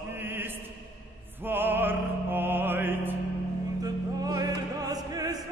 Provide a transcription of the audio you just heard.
Ist Wahrheit. Und da er das